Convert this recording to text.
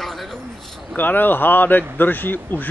Karel Hádek drží už.